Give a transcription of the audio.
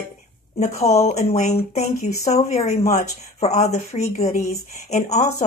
Nicole and Wayne, thank you so very much for all the free goodies. And also,